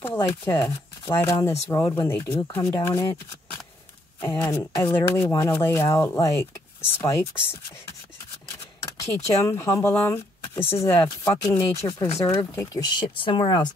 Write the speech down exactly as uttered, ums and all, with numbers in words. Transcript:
People like to fly down this road when they do come down it. And I literally want to lay out like spikes. Teach them, humble them. This is a fucking nature preserve. Take your shit somewhere else.